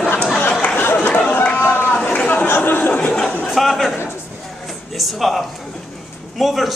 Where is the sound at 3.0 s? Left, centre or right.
Centre.